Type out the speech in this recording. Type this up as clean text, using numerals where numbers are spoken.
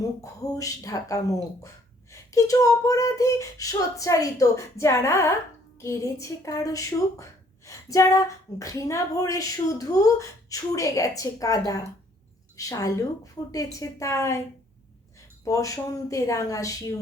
মুখোশ ঢাকা মুখ। কিছু অপরাধী সোচ্চারিত, যারা কেড়েছে কারো সুখ, যারা ঘৃণা ভরে শুধু ছুঁড়ে গেছে কাদা, শালুক ফুটেছে তাই বসন্তে রাঙা।